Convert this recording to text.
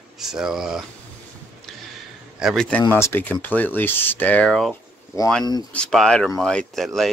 So everything must be completely sterile. One spider mite that